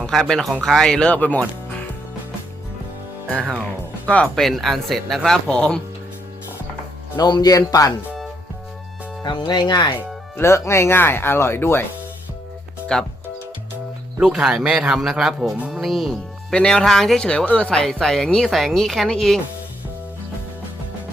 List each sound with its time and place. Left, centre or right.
0.0 s speech: centre
4.0 s speech: centre
4.4 s speech: centre
7.2 s speech: left
7.5 s speech: left
9.2 s speech: left
10.3 s speech: left
12.9 s speech: centre
14.2 s speech: centre